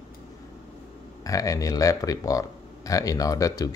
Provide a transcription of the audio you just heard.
Any lab report in order to